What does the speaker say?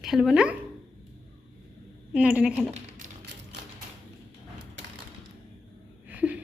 খেলবো না? না, এটা খেলো।